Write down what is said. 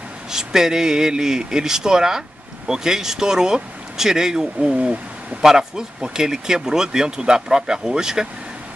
Esperei ele estourar, ok? Estourou, tirei o parafuso, porque ele quebrou dentro da própria rosca.